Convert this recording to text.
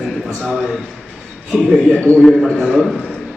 Gente pasaba y veía cómo iba el marcador.